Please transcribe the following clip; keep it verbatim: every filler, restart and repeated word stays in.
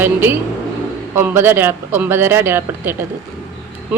Point ഒമ്പത് അടയാള ഒമ്പതര അടയാളപ്പെടുത്തേണ്ടത്. ഇനി.